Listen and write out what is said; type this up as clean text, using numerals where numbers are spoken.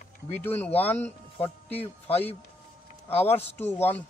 Between 1:45 hours to 1.